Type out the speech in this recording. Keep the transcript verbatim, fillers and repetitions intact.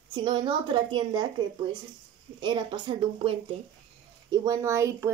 Sino en otra tienda que pues era pasando un puente. Y bueno, ahí pues.